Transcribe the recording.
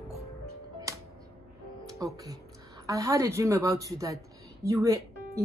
Okay. I had a dream about you that you were in